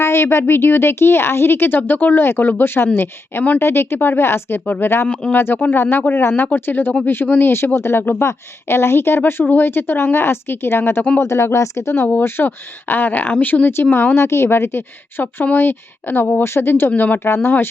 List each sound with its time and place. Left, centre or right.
0.0 s a woman's voice: left
4.6 s speech: left
5.3 s speech: left
11.2 s a woman's voice: left
11.9 s a woman's voice: left